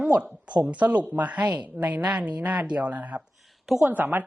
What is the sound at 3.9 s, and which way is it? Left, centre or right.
Speech, right.